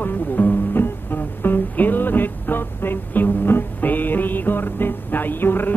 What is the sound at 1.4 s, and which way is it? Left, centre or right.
Music, left.